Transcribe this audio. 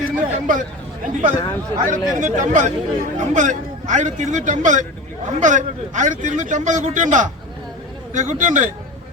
250, 50, 1250, 50, 1250, 50, 1250. കുട്ടിയുണ്ടാ? കുട്ടിയുണ്ട്.